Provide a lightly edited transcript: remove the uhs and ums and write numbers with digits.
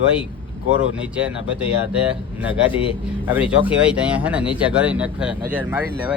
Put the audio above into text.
હોય કોરું નીચે ને બધું આ તે ને ગાડી આપણી ચોખ્ખી હોય તો અહીંયા હે ને નીચે કરીને એક ફેરે નજર મારી લેવાય.